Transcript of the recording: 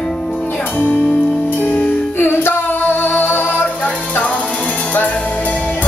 Ja. Daar, jak tam.